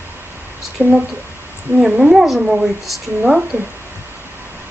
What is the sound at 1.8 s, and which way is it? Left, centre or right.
Speech, centre.